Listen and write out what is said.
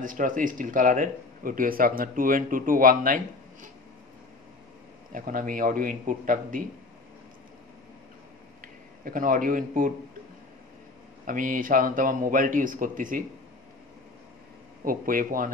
Transistor আছে still কালারের, ওটি হচ্ছে আপনার 2N2219। এখন আমি অডিও ইনপুটটা দিই। এখানে অডিও ইনপুট আমি সাধারণত আমার মোবাইলটি ইউজ করতেছি, Oppo F1।